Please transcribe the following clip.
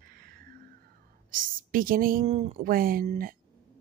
Beginning when